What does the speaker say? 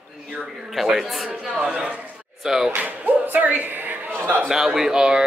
Can't wait. So, sorry. Now we are.